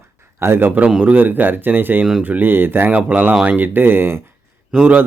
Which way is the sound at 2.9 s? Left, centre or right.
Right.